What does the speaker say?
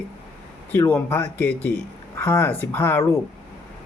ที่รวมพระเกจิ55รูป